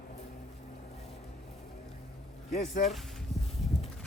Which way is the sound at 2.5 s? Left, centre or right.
Left.